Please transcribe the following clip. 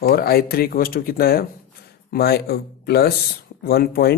और I3 equals to कितना आया, +1.